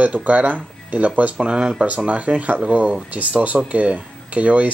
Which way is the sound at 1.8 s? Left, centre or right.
Right.